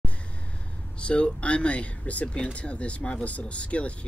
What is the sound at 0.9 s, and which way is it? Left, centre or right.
Speech, left.